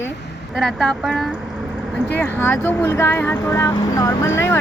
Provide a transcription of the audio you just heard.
तर आता आपण म्हणजे हा जो मुलगा आहे हा थोडा नॉर्मल नाही वाटत.